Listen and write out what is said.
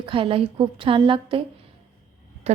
खायलाही खूप छान लागते. तर.